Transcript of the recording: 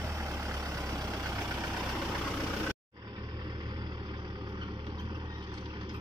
(no speech)